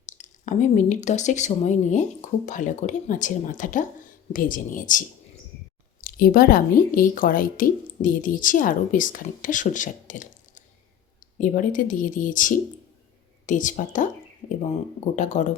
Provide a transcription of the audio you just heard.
আমি মিনিট 10 সময় নিয়ে খুব ভালো করে মাছের মাথাটা ভেজে নিয়েছি। এবার আমি এই কড়াইতেই দিয়ে দিয়েছি আরও বেশ খানিকটা সরিষার তেল। এবারেতে দিয়ে দিয়েছি তেজপাতা এবং গোটা গরম।